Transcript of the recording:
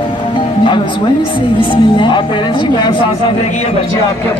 Because when you say Bismillah, आप parents की clap साथ साथ देगी, ये बच्चे आपके।